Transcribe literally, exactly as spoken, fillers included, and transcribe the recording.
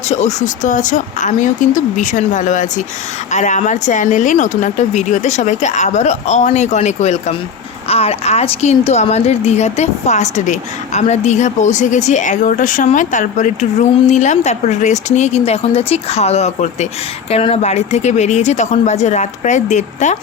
ও সুস্থ আছো। আমিও কিন্তু ভীষণ ভালো আছি। আর আমার চ্যানেলে নতুন একটা ভিডিওতে সবাইকে আবারও অনেক অনেক welcome. আর আজ কিন্তু আমাদের দীঘাতে ফার্স্ট ডে। আমরা দীঘা পৌঁছে গেছি এগারোটার সময়, তারপর একটু রুম নিলাম, তারপর রেস্ট নিয়ে কিন্তু এখন যাচ্ছি খাওয়া দাওয়া করতে। কেননা বাড়ি থেকে বেরিয়েছি তখন বাজে রাত প্রায় দেড়টা।